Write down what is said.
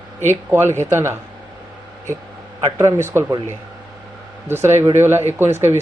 एक कॉल घेताना एक 18 मिस कॉल पडले, दुसऱ्या व्हिडिओला 19 का 20.